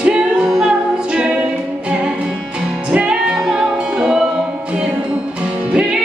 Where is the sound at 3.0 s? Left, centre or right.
Centre.